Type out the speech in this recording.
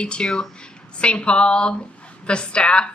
To St. Paul, the staff.